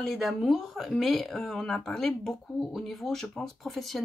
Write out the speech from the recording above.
D'amour, mais on a parlé beaucoup au niveau, je pense, professionnel.